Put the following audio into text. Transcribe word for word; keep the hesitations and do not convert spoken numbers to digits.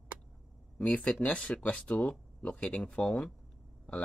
Mi Fitness request to locating phone.